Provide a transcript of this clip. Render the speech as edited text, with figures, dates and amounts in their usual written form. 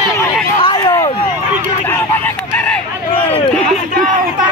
Ayo.